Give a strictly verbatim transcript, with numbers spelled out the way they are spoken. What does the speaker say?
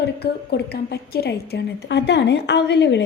അവർക്ക് കൊടുക്കാൻ പറ്റിയൊരു ഐറ്റമാണിത്. അതാണ് അവല് വിള.